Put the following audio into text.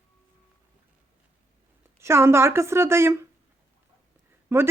Şu anda arka sıradayım.